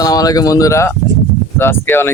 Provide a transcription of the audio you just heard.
আসসালামু আলাইকুম বন্ধুরা। তো আজকে অনেক।